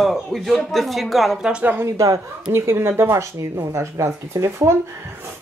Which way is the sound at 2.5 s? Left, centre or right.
Right.